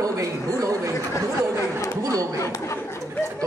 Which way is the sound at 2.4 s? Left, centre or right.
Left.